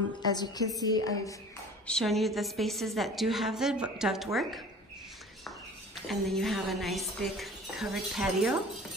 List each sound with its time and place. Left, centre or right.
0.3 s a woman's voice: centre
1.9 s a woman's voice: centre
5.9 s a woman's voice: centre